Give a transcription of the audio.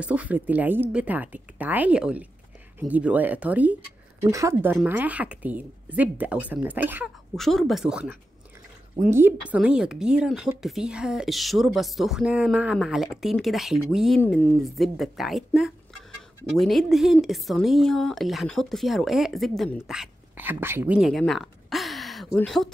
سفرة العيد بتاعتك. تعالي اقولك، هنجيب رقاق طري ونحضر معاه حاجتين، زبدة أو سمنة سايحة وشوربة سخنة. ونجيب صينية كبيرة نحط فيها الشوربة السخنة مع معلقتين كده حلوين من الزبدة بتاعتنا، وندهن الصينية اللي هنحط فيها رقاق زبدة من تحت، حبة حلوين يا جماعة. ونحط.